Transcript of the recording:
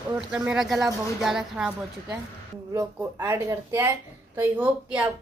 और तो मेरा गला बहुत ज़्यादा ख़राब हो चुका है। व्लॉग को ऐड करते हैं। तो I hope कि आप।